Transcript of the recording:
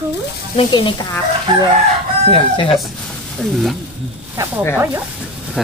Ning kene kabeh. Ya, sehat. Iya. Gak apa-apa ya.